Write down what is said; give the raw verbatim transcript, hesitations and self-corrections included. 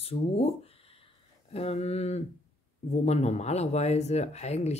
Zu, ähm, wo man normalerweise eigentlich